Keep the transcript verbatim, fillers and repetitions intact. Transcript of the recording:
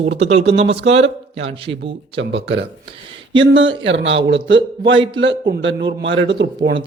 സുഹൃത്തുക്കൾക്ക് നമസ്കാരം. ഞാൻ ഷിബു ചമ്പക്കര. ഇന്ന് എറണാകുളത്ത് വൈറ്റില, കുണ്ടന്നൂർ, മരട്, തൃപ്പൂണിത്തുറ.